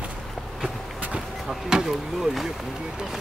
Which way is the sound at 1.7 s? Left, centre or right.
Centre.